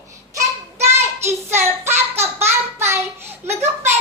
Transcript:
แค่ได้อิสรภาพกลับบ้านไป มันก็เป็น